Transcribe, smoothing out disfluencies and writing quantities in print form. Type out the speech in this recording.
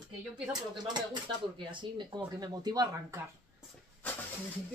Que yo empiezo por lo que más me gusta porque así como que me motivo a arrancar.